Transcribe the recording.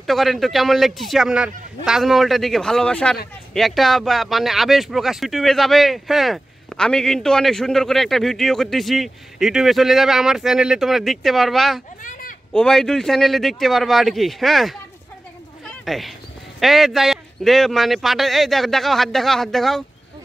করেন তো কেমন লাগছে আপনার তাজমহলটার দিকে ভালোবাসার একটা মানে আবেশ প্রকাশ। ইউটিউবে যাবে, হ্যাঁ আমি কিন্তু অনেক সুন্দর করে একটা ভিডিও করতেছি, ইউটিউবে চলে যাবে, আমার চ্যানেলে তোমরা দেখতে পারবা, ওবাইদুল চ্যানেলে দেখতে পারবা আর কি। হ্যাঁ এই যাই দে মানে পাটা, এই দেখাও, হাত দেখাও, হাত দেখাও।